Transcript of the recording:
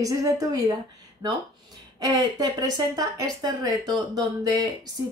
Crisis de tu vida, ¿no? Te presenta este reto donde si